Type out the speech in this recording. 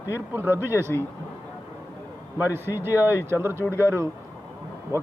తీర్పును రద్దు చేసి మరి సిజేఐ చంద్రచూడ్ గారు.